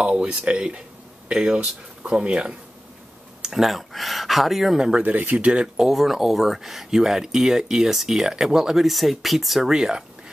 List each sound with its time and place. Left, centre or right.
0.0 s speech: centre
3.6 s speech: centre
4.7 s speech: centre
5.0 s speech: right
5.8 s speech: centre